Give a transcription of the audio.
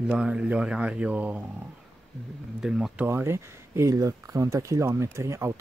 L'orario del motore e il contachilometri.